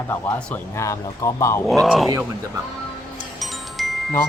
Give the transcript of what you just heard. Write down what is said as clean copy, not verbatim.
แบบว่าสวยงามแล้วก็เบา Material มันจะแบบ เนาะ